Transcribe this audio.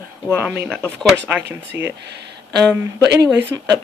Well, I mean, of course I can see it. But anyway, some